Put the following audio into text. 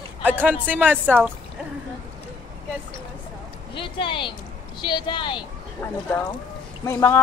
I can't see myself. Can't see myself. Je t'aime. Je t'aime. Ano daw? May mga